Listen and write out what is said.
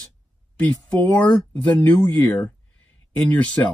before the new year in yourself.